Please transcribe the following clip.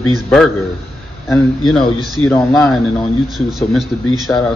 Beast Burger. And you know, you see it online and on YouTube. So Mr. Beast, shout out.